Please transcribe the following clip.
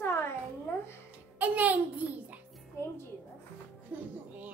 Son. And named Jesus. Named Jesus.